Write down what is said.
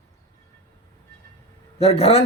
जर घरान.